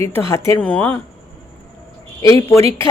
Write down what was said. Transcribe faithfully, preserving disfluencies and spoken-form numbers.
তো হাতের মোয়া। এই পরীক্ষা।